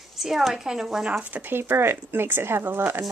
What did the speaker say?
See how I kind of went off the paper? It makes it have a